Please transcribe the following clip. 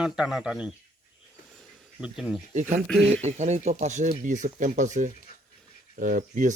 টানাটানি, বুঝছেন নি? এখানেই তো পাশে বিএসএফ ক্যাম্পাসে। বিএসএফ।